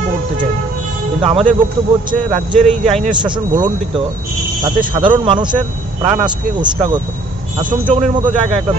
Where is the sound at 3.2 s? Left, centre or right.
Centre.